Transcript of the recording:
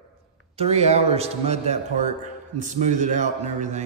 3 hours to mud that part and smooth it out and everything.